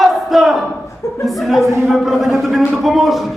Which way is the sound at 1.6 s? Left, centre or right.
Right.